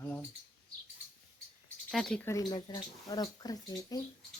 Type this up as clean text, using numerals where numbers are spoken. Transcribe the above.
ટાઢી કડીને જરાક અડપ કરે છે કઈ.